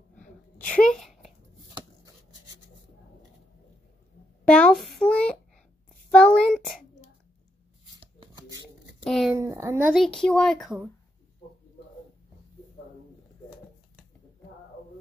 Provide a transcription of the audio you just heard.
Trick, Bouffalant, and another QR code.